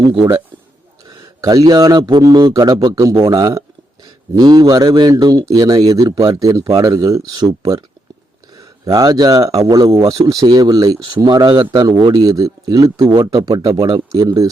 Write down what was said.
கூட. கல்யாண பொண்ணு கடப்பக்கம் போனா நீ வரவேண்டும் என எதிர்பார்த்தேன் பாடல்கள் சூப்பர். ராஜா அவ்வளவு வசூல் செய்யவில்லை, சுமாராகத்தான் ஓடியது, இழுத்து ஓட்டப்பட்ட படம் என்று.